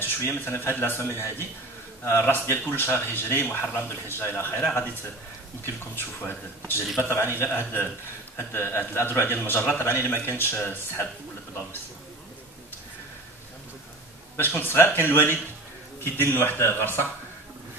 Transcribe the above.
شوية مثلا في هاد la semaine هادي، الراس ديال كل شهر هجري، محرم، ذو الحجة إلى اخره، غادي يمكن لكم تشوفوا هذه التجربة. طبعا إلى هاد الاذرع ديال المجرة، طبعا الا ما كانش السحاب ولا الضباب. باش كنت صغير كان الوالد كيديني لواحد الغرسه.